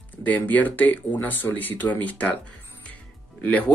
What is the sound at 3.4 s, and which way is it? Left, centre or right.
Speech, centre.